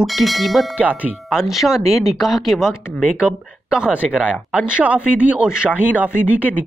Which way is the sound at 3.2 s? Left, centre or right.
Right.